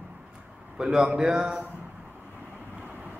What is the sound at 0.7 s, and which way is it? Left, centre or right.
Speech, centre.